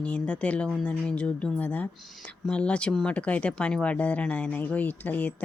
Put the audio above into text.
ఎంత తెల్లగా ఉందని మేము చూద్దాం కదా. మళ్ళీ చిమ్మటకు అయితే పని పడ్డదిరా నాయన. ఇగో ఇట్లా చేస్తారు.